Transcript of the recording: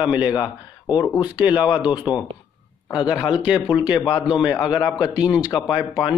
मिलेगा। और उसके अलावा दोस्तों, अगर हल्के फुल्के बादलों में अगर आपका 3 इंच का पाइप पानी।